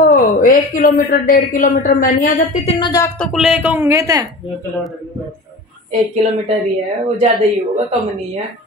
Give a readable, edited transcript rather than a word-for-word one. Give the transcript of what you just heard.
1 kilometre 1.5 kilometre मैं नहीं आ जाती, तीनों जाग तो लेके होंगे ते। 1 किलोमीटर ही है, वो ज्यादा ही होगा, कम नहीं है।